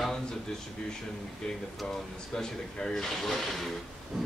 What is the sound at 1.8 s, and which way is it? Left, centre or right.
Speech, centre.